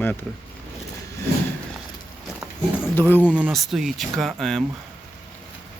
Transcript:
Метри. Двигун у нас стоїть КМ.